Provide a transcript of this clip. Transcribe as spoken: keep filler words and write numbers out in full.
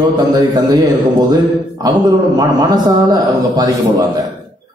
தங்கை தங்கையோ இருக்கும்போது அவங்களோட ம- மனசால அவங்க பாதிக்கப்படுவாங்க.